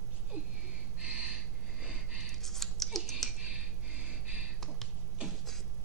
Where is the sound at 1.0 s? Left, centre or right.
Right.